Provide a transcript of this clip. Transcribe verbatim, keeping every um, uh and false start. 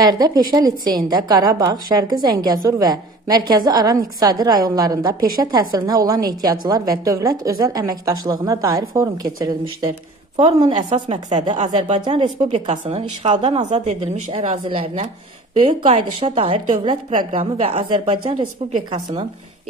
Bərdə Peşə Liseyində Qarabağ, Şərqi Zəngəzur və Mərkəzi Aran iqtisadi rayonlarında peşə təhsilinə olan ehtiyaclar və dövlət-özəl əməkdaşlığına dair forum keçirilmişdir. Forumun əsas məqsədi Azərbaycan Respublikasının işğaldan azad edilmiş ərazilərinə böyük qayıdışa dair dövlət proqramı və Azərbaycan Respublikasının